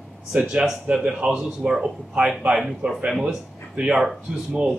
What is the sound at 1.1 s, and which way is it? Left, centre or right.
A man's voice, centre.